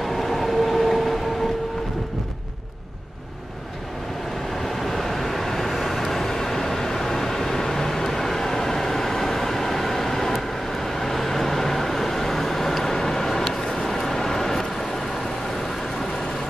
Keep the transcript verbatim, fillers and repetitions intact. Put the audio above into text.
(no speech)